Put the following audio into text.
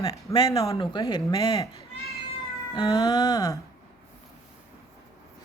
น่ะแม่นอนหนูก็เห็นแม่ เออ